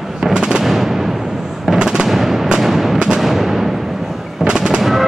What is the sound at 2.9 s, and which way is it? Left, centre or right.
Music, centre.